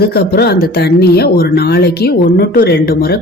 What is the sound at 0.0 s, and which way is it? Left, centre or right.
Speech, left.